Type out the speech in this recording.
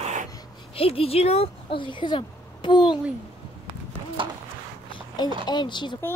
Hey, did you know Alika's a bully? And she's a.